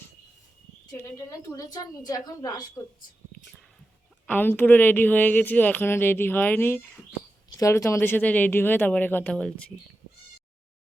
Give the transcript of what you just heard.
টেনে টেনে তুলেছে আর নিজে এখন ব্রাশ করছে। আমি পুরো রেডি হয়ে গেছি, ও এখনও রেডি হয়নি। চলো তোমাদের সাথে রেডি হয়ে তারপরে কথা বলছি।